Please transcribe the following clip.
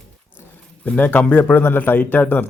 പിന്നെ കമ്പി എപ്പോഴും നല്ല ടൈറ്റായിട്ട്.